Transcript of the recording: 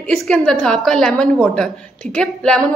इसके अंदर था आपका लेमन वाटर, ठीक है। लेमन।